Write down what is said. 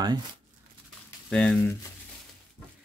Then.